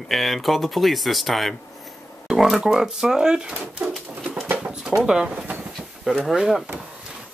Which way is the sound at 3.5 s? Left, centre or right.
Right.